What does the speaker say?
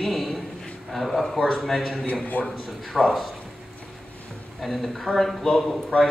Dean, of course, mentioned the importance of trust. And in the current global crisis,